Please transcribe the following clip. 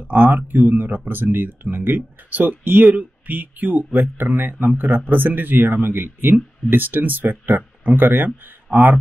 RQ എന്ന് represent ചെയ്തിട്ടുണ്ടെങ്കിൽ, so ഈ ഒരു PQ വെക്ടറിനെ നമുക്ക് റെപ്രസെന്റ് ചെയ്യണമെങ്കിൽ in distance vector നമുക്കറിയാം.